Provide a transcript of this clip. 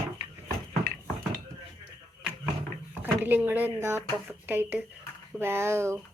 കണ്ടില്ല നിങ്ങൾ എന്താ പെർഫെക്റ്റായിട്ട്. വാവ്.